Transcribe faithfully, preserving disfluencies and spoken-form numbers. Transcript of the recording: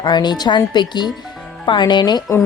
आणि छानपैकी पाण्याने.